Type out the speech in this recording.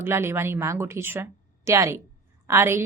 પગલાં લેવાની માંગ ઉઠી છે. ત્યારે આ રેલી.